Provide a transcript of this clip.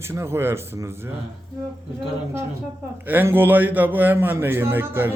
İçine koyarsınız ya. Yok, biraz Izgaranın içine. parça parça. En kolayı da bu hem anne yemekler.